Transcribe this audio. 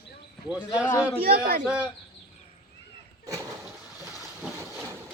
বসে আছে, বসে আছে।